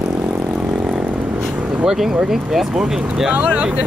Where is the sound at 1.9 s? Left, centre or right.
Centre.